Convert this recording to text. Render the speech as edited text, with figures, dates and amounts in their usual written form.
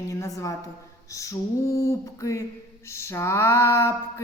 Назвати шубки, шапки.